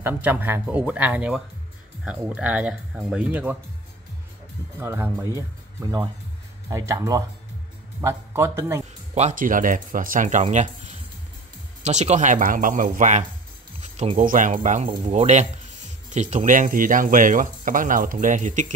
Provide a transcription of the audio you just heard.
800 hàng của USA nha bác, hàng USA nha, hàng Mỹ nha các bác. Nó là hàng Mỹ nha, mình nòi hay chạm loa. Bác có tính năng quá chi là đẹp và sang trọng nha. Nó sẽ có hai bản, bản màu vàng, thùng gỗ vàng và bản màu gỗ đen. Thì thùng đen thì đang về các bác nào thùng đen thì tiết kiệm.